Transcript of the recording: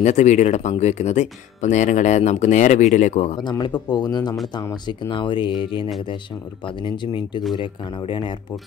ഇന്നത്തെ വീഡിയോയിലൂടെ പങ്കുവെക്കുന്നത്. അപ്പോൾ നേരം കളയാതെ നമുക്ക് നേരെ വീഡിയോയിലേക്ക് പോകാം. അപ്പോൾ നമ്മളിപ്പോൾ പോകുന്നത് നമ്മൾ താമസിക്കുന്ന ആ ഒരു ഏരിയയിൽ നിന്ന് ഏകദേശം ഒരു 15 മിനിറ്റ് ദൂരേക്കാണ്. അവിടെയാണ് എയർപോർട്ട്.